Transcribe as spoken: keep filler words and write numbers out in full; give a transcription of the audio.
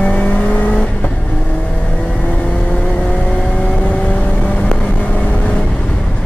(no speech)